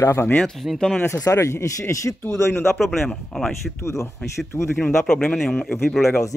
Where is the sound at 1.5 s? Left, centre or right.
Left.